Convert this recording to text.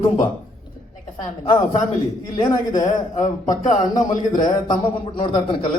ಕುಟುಂಬ. Like a family. Family. ಇಲ್ಲಿ ಏನಾಗಿದೆ, ಪಕ್ಕ ಅಣ್ಣ ಮಲಗಿದ್ರೆ ತಮ್ಮ ಬಂದ್ಬಿಟ್ಟು ನೋಡ್ತಾ ಇರ್ತಾನೆ ಕಲ್ಲೆ.